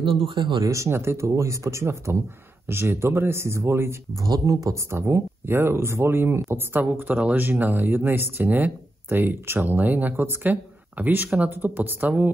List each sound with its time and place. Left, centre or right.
0.6 s speech: right
0.8 s speech: right
4.2 s speech: right
4.8 s speech: right